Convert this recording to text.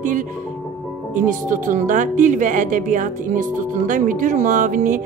Dil İnstitutunda, Dil və Ədəbiyyat İnstitutunda müdir müavini.